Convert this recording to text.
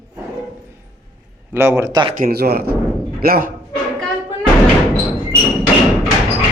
लाव बरं ताकदीने जोरात लाव. काल पण नाही.